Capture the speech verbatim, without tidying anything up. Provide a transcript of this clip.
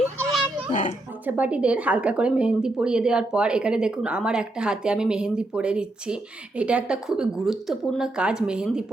হ্যাঁ। বাচ্চা পাটিদের হালকা করে মেহেন্দি পরিয়ে দেওয়ার পর এখানে দেখুন আমার একটা হাতে আমি মেহেন্দি পরে দিচ্ছি। এটা একটা খুবই গুরুত্বপূর্ণ কাজ মেহেন্দি।